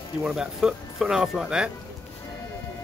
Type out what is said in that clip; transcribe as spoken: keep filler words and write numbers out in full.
You want about a foot, foot and a half like that.